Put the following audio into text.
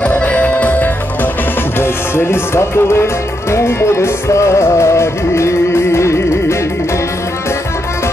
Весели сватове, кумове стари.